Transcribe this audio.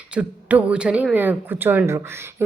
చుట్టూ కూర్చొని కూర్చోండ్రు.